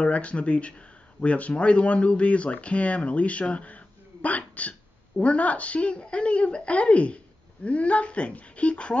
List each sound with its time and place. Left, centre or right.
0.0 s speech: left